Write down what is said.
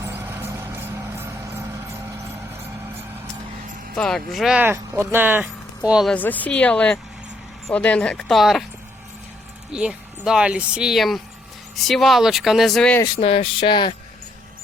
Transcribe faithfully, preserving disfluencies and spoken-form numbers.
Так, вже одне поле засіяли, один гектар. І далі сіємо. Сівалочка незвична ще.